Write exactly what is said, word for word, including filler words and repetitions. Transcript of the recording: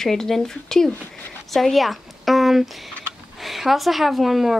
Traded in for two. So yeah, um, I also have one more.